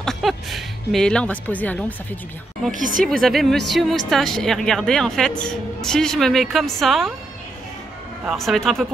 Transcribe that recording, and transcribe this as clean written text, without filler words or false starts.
Mais là, on va se poser à l'ombre, ça fait du bien. Donc ici, vous avez Monsieur Moustache. Et regardez, en fait, si je me mets comme ça, alors ça va être un peu